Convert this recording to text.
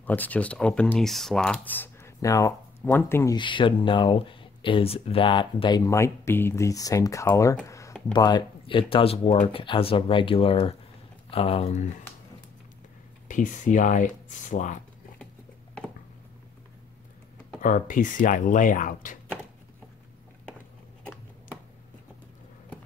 Let's just open these slots. Now, one thing you should know is that they might be the same color, but it does work as a regular PCI slot or PCI layout.